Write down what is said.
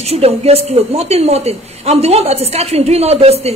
Children wears clothes, nothing, nothing. I'm the one that is catering, doing all those things.